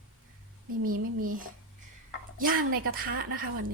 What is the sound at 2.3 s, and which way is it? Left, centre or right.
Speech, right.